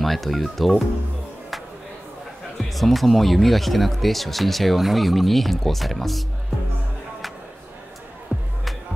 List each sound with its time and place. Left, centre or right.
0.0 s speech: centre
2.7 s speech: centre
8.3 s music: right